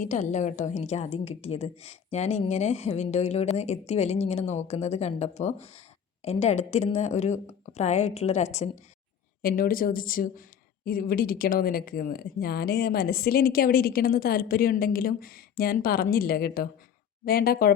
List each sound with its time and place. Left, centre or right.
0.0 s a woman's voice: left